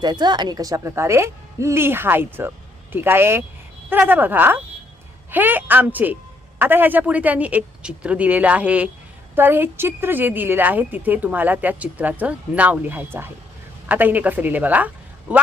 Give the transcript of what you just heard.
वाचायचं आणि कशा प्रकारे लिहायचं. ठीक आहे. तर आता बघा, हे आमचे, आता ह्याच्या पुढे त्यांनी एक चित्र दिलेलं आहे. तर हे चित्र जे दिलेलं आहे, तिथे तुम्हाला त्या चित्राचं नाव लिहायचं आहे. आता हिने कसं लिहिले बघा.